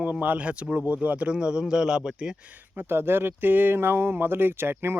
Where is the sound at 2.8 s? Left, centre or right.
Right.